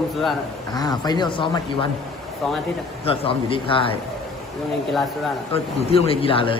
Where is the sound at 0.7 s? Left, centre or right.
Centre.